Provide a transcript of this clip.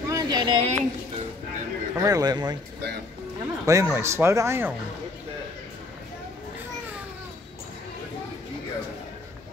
Come on, JD. Come here, Lindley. Lindley, slow down.